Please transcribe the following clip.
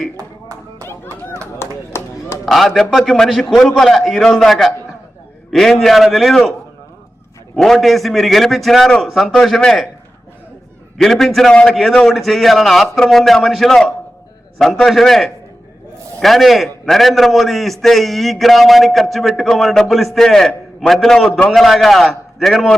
ఆ దెబ్బకి మనిషి కోలుకోలే ఈ రోజు దాకా. ఏం చేయాలో తెలీదు. ఓటేసి మీరు గెలిపించినారు, సంతోషమే. గెలిపించిన వాళ్ళకి ఏదో ఒకటి చేయాలన్న ఆత్రం ఉంది ఆ మనిషిలో, సంతోషమే. కానీ నరేంద్ర మోదీ ఇస్తే ఈ గ్రామానికి ఖర్చు పెట్టుకోమని డబ్బులు ఇస్తే మధ్యలో ఓ దొంగలాగా జగన్మోహన్.